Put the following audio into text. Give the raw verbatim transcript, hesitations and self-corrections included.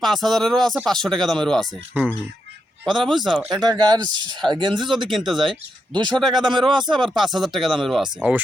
পাঁচ হাজারেরও আছে, পাঁচশো টাকা দামেরও আছে। হুম হুম কথাটা বুঝছো? একটা গায়ের গেঞ্জি যদি কিনতে যাই, দুশো টাকা দামেরও আছে, আবার পাঁচ হাজার টাকা দামেরও আছে। অবশ্যই।